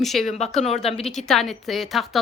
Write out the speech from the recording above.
Evin bakın oradan bir iki tane tahta.